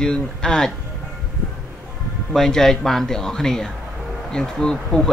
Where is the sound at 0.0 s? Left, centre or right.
Centre.